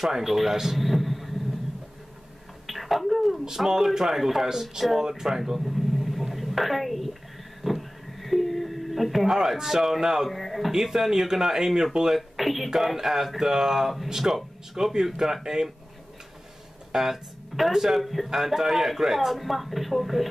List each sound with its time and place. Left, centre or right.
0.0 s a man's voice: centre
2.6 s a sound: centre
3.5 s speech: centre
5.4 s a sound: centre
9.2 s speech: centre
10.3 s speech: centre
10.7 s speech: centre
12.1 s speech: centre
12.7 s speech: centre
16.9 s speech: centre
18.3 s speech: centre